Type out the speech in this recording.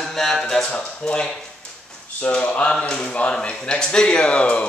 Than that, but that's not the point. So I'm going to move on and make the next video.